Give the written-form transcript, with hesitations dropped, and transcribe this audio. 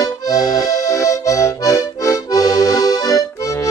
(no speech)